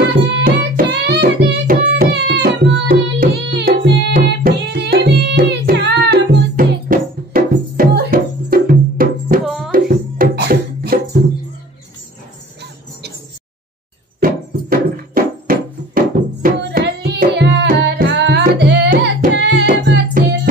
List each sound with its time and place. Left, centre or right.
0.3 s carnatic music: right
9.7 s music: right
14.2 s music: right